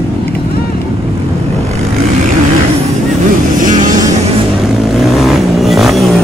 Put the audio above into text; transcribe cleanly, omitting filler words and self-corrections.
(no speech)